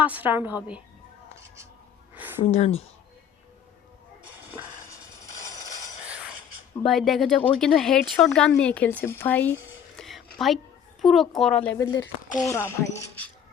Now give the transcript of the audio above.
5 round হবে। আমি জানি। ভাই দেখা যাক, ও কিন্তু হেডশট গান নিয়ে খেলছে ভাই। ভাই পুরো কড়া লেভেলের কড়া ভাই।